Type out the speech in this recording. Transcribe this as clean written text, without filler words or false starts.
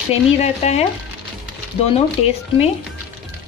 Same ही रहता है दोनों टेस्ट में।